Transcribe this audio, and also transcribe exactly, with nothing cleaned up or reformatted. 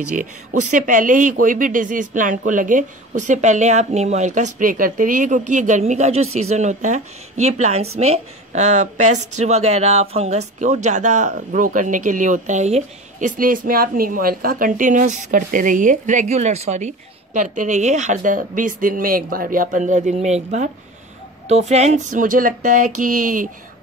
उससे पहले ही कोई भी डिजीज़ प्लांट को लगे उससे पहले आप नीम ऑयल का स्प्रे करते रहिए, क्योंकि ये गर्मी का जो सीज़न होता है ये प्लांट्स में पेस्ट वगैरह फंगस को ज़्यादा ग्रो करने के लिए होता है ये, इसलिए इसमें आप नीम ऑयल का कंटिन्यूस करते रहिए, रेगुलर सॉरी करते रहिए, हर बीस दिन में एक बार या पंद्रह दिन में एक बार। तो फ्रेंड्स मुझे लगता है कि।